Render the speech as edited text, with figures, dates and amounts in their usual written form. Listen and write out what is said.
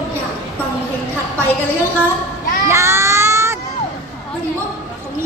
อยากฟังเพลงถัดไปกันหรือยังคะ อยาก พอดีว่าเขามี